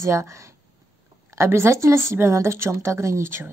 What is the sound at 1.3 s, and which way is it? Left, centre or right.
Speech, right.